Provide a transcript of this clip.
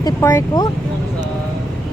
Park oh.